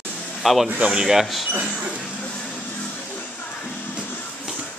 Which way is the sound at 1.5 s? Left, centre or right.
Right.